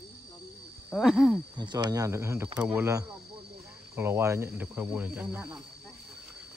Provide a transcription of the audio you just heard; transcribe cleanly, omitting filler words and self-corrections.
ကၠီညၣ်တခွဲဘိလၢ ကလီၤဝါတခွဲဘိန့ၣ်.